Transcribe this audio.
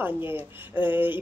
I